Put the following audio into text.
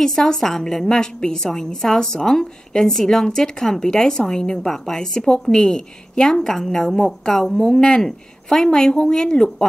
23 လိူၼ်မၢတ်ႉၶျ် ပီ 2022 လိူၼ် 4 လွင်ႈ 7 ၶမ်ႈ ပီတႆး 2116 ၼီႈ ယၢမ်းၵၢင်ၼႂ် မွၵ်ႈ 9 မူင်းၼၼ်ႉ ၾႆးမႆႈႁူင်းႁဵၼ်းလုၵ်ႈဢွၼ်ႇ